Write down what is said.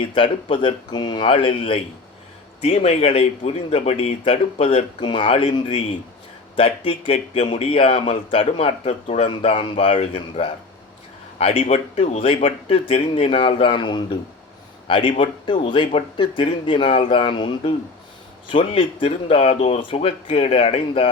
தடுப்பதற்கும் ஆளில்லை. தீமைகளை புரிந்தபடி தடுப்பதற்கும் ஆளின்றி தட்டி கேட்க முடியாமல் தடுமாற்றத்துடன் தான் வாழுகின்றார். அடிபட்டு உதைபட்டு திருந்தினால்தான் உண்டு. அடிபட்டு உதைபட்டு திருந்தினால்தான் உண்டு. சொல்லி திருந்தாதோர் சுகக்கேடு அடைந்தார்.